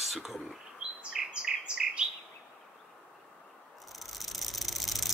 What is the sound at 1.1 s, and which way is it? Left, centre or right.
Bird, centre.